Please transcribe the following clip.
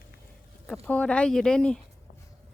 ก็พอได้อยู่เด้นี่